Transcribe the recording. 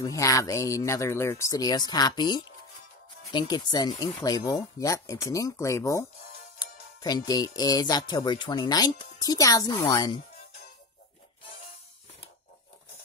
We have another Lyrick Studios copy. I think it's an ink label. Yep, it's an ink label. Print date is October 29th, 2001.